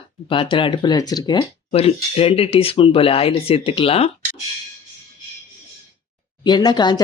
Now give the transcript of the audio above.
பாத்திரம் அடுப்பில் வச்சுருக்கேன். ஒரு 2 டீஸ்பூன் போல் ஆயில் சேர்த்துக்கலாம். எண்ணெய் காஞ்ச.